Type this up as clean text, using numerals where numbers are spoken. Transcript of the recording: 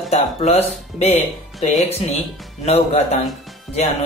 Plus 2, તો x ની 9 ઘાતાંક, જે આનો.